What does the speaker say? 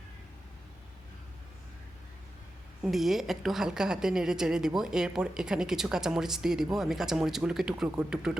দিয়ে একটু হালকা হাতে নেড়ে চেড়ে দিব। এরপর এখানে কিছু কাঁচামরিচ দিয়ে দিব। আমি কাঁচামরিচগুলোকে টুকরো টুকরো।